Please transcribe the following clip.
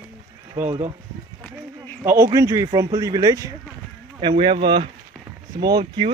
Well done. Okrinjui from Phalee village, and we have a small cute.